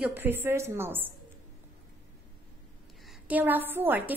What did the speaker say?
Your preferred modes. There are four